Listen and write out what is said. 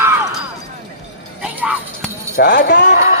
కాకా.